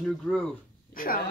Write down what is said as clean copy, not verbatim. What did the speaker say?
New groove. Yeah.